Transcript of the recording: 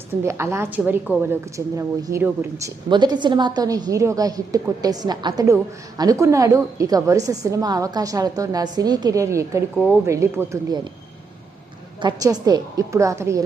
వస్తుంది అలా చివరి కోవలోకి చెందిన ఓ హీరో గురించి. మొదటి సినిమాతోనే హీరోగా హిట్ కొట్టేసిన అతడు అనుకున్నాడు, ఇక వరుస సినిమా అవకాశాలతో నా సినీ కెరీర్ ఎక్కడికో వెళ్ళిపోతుంది అని. కట్ చేస్తే ఇప్పుడు అతడు.